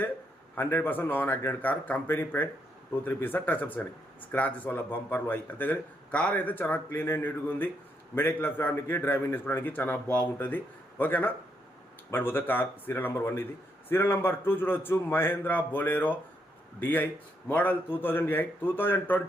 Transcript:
100% non accident car, company paint, 2-3 piece touch-ups కానీ scratches వల్ల బంపర్లు అయ్యి, అంతేగాని కార్ అయితే చాలా క్లీన్ అండ్ నీట్గా ఉంది. మిడిల్ క్లాస్ ఫ్యామిలీకి డ్రైవింగ్ నేర్చుకోవడానికి చాలా బాగుంటుంది, ఓకేనా? బట్ పోతే car serial number 1 ఇది. సీరియల్ నెంబర్ 2 చూడవచ్చు, మహీంద్రా బొలెరో DI, model 2008, 2020.